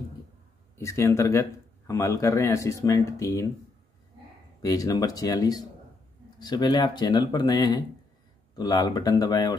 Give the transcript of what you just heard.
इसके अंतर्गत हम हल कर रहे हैं assessment 3 page number 46। इससे पहले आप चैनल पर नए हैं तो लाल बटन दबाएं और।